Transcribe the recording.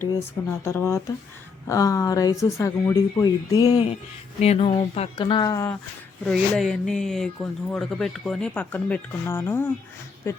వేసుకున్న తర్వాత రైసు సగం ఉడికిపోయిద్ది. నేను పక్కన రొయ్యలు అవన్నీ కొంచెం ఉడకబెట్టుకొని పక్కన పెట్టుకున్నాను.